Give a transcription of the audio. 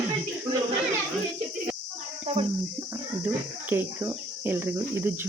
ಇದು ಕೇಕು ಎಲ್ರಿಗೂ. ಇದು.